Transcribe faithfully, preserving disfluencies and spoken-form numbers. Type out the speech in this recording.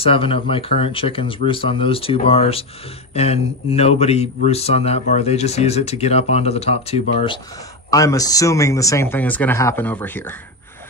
Seven of my current chickens roost on those two bars, and nobody roosts on that bar. They just use it to get up onto the top two bars. I'm assuming the same thing is gonna happen over here.